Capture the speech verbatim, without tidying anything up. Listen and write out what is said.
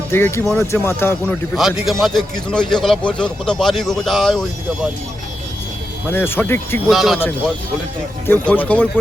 দেখে কি মনে হচ্ছে মাথা কোনো ডিফেক্ট? আর দিকে মাঝে কৃষ্ণ ওই যে গলা বলছে, কোথাও বাড়ি গো, বলছে, আয় ওইদিকে বাড়ি। মানে সঠিক ঠিক বলতে না না না পারছেন না। বলে ঠিক। কেউ খোঁজ খবর।